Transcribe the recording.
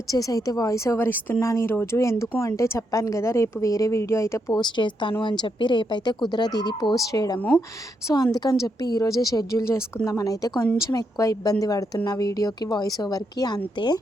వచ్చేసి అయితే voice over ఇస్తున్నాను ఈరోజు. ఎందుకు అంటే చెప్పాను కదా రేపు వేరే వీడియో అయితే పోస్ట్ చేస్తాను అని చెప్పి, రేపైతే కుదరదు ఇది పోస్ట్ చేయడము. సో అందుకని చెప్పి ఈరోజే షెడ్యూల్ చేసుకుందామని అయితే కొంచెం ఎక్కువ ఇబ్బంది పడుతున్నా వీడియోకి వాయిస్ ఓవర్కి, అంతే.